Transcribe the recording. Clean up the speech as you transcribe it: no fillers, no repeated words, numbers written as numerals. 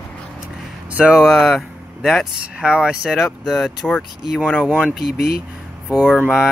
So that's how I set up the Torque E101 PB for my